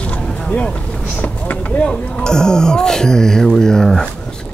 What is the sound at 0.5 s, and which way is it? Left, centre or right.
Speech, left.